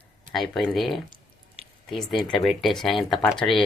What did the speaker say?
అయిపోయింది. తీసి దీంట్లో పెట్టేసా. ఇంత పచ్చడి.